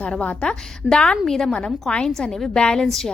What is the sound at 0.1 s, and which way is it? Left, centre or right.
A woman's voice, left.